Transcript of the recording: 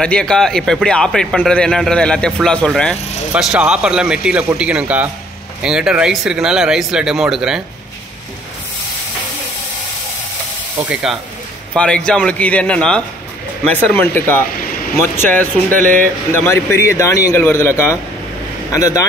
ரதியக்கா, இப்போ எப்படி ஆப்ரேட் பண்ணுறது என்னன்றதை எல்லாத்தையும் ஃபுல்லாக சொல்கிறேன். ஃபஸ்ட்டு ஹாப்பரில் மெட்டியில் கொட்டிக்கணுங்க்கா. எங்கள்கிட்ட ரைஸ் இருக்கனால ரைஸில் டெமோ எடுக்கிறேன். ஓகேக்கா. ஃபார் எக்ஸாம்பிளுக்கு இது என்னென்னா மெஷர்மெண்ட்டுக்கா. மொச்சை, சுண்டல், இந்த மாதிரி பெரிய தானியங்கள் வருதுலக்கா, அந்த.